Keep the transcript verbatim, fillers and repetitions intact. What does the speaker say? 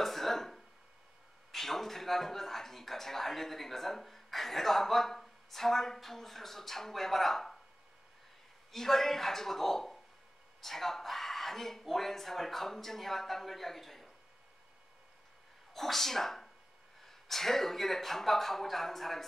이것은 비용 들어가는 건 아니니까 제가 알려드린 것은 그래도 한번 생활풍수로서 참고해봐라. 이걸 가지고도 제가 많이 오랜 세월 검증해왔다는 걸 이야기해줘요. 혹시나 제 의견에 반박하고자 하는 사람이